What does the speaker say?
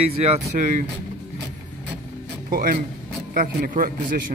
Easier to put them back in the correct position.